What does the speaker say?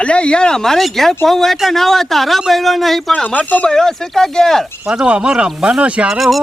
અલે યાર, અમારે ઘેર કોણ હોય કે ના હોય, તારા બૈરો નહીં પણ અમાર તો બૈરો છે કે ઘેર. પાછો અમાર રમવાનો શ્યારે હું.